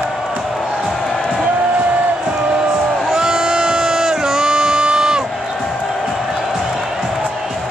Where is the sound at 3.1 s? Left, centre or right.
Centre.